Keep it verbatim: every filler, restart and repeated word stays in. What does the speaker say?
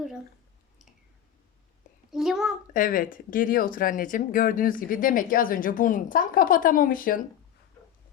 Limon. Evet, geriye otur anneciğim. Gördüğünüz gibi demek ki az önce burnunu tam kapatamamışsın.